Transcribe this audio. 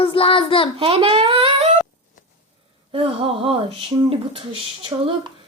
Lazım. Hemen. Ha ha, şimdi bu taşı çalıp.